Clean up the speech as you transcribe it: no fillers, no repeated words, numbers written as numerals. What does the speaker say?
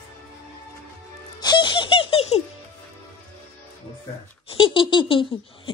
What's that?